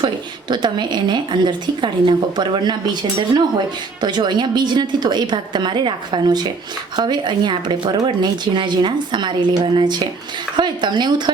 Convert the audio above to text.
હોય તો તમે એને અંદરથી કાઢી નાખો. પરવળના બીજ અંદર ન હોય તો જો અહીંયા બીજ નથી તો એ ભાગ તમારે રાખવાનો છે. હવે અહીંયા આપણે પરવળને ઝીણા ઝીણા સમારી લેવાના છે. હવે તમને એવું